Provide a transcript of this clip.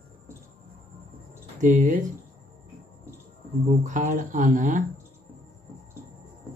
तेज बुखार आना।